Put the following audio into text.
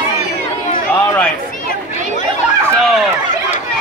All right. So.